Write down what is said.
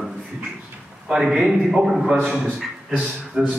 Features. But again, the open question is, is this